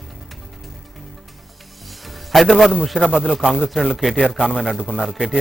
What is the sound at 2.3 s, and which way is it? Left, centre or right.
Speech, centre.